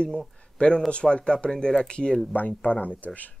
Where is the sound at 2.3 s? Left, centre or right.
Left.